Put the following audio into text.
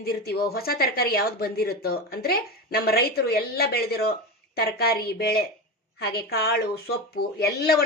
ತಿಂದಿರ್ತೀವೋ, ಹೊಸ ತರಕಾರಿ ಯಾವ್ದು ಬಂದಿರುತ್ತೋ, ಅಂದರೆ ನಮ್ಮ ರೈತರು ಎಲ್ಲ ಬೆಳೆದಿರೋ ತರಕಾರಿ, ಬೆಳೆ, ಹಾಗೆ ಕಾಳು, ಸೊಪ್ಪು ಎಲ್ಲವನ್ನು.